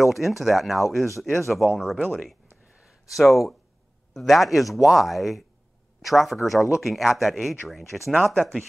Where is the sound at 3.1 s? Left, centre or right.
Centre.